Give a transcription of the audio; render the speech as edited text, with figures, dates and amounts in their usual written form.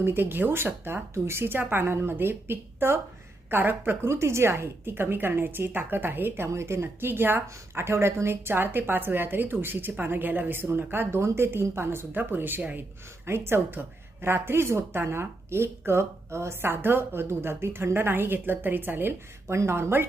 तुम्ही ते घेऊ शकता. तुळशीच्या पानांमध्ये पित्त कारक प्रकृती जी आहे ती कमी करण्याची ताकद आहे, त्यामुळे ते नक्की घ्या. आठवड्यातून एक 4 ते 5 वेळा तरी तुळशीची पानं घ्यायला विसरू नका. 2 ते 3 पानंसुद्धा पुरेशी आहेत. आणि चौथं, रात्री झोपताना 1 कप साधं दूध, अगदी थंड नाही घेतलं तरी चालेल, पण नॉर्मल.